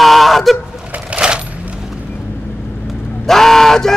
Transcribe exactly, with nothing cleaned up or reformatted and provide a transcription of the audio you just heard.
Dib.